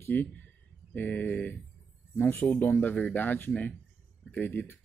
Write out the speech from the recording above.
Aqui, não sou o dono da verdade, né? Acredito.